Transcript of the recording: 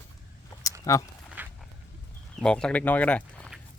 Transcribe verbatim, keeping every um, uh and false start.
เอา บอกสักเล็กน้อยก็ได้